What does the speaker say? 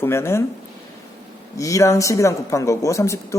보면은 2랑 10이랑 곱한 거고 30도.